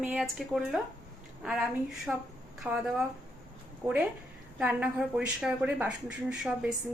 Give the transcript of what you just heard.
মেয়ে আজকে করলো, আর আমি সব খাওয়া দাওয়া করে রান্নাঘর পরিষ্কার করে বাসন টাসন সব বেসিন।